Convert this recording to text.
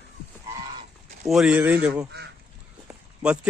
और ये नहीं देखो बस।